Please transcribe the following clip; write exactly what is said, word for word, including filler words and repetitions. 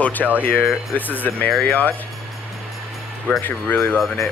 Hotel here. This is the Marriott. We're actually really loving it.